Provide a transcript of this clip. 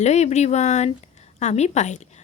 Hello everyone, আমি পায়েল।